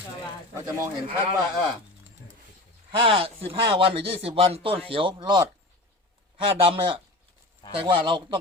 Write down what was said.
เราจะมองเห็นชัดว่า ถ้า15 วันหรือ20 วันต้นเขียวรอด ถ้าดำเนี่ย แสดงว่าเราต้อง